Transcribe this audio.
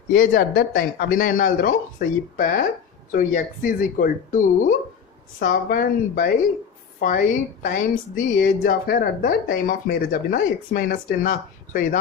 Age at the time அப்படின்னா என்ன எழுதுறோம்? So இப்போ so x is equal to 7 by 5 times the age of her at the time of marriage அப்படின்னா X minus டென்னா. So இதான்.